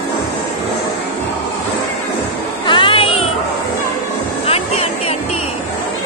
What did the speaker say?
Hi aunty aunty aunty.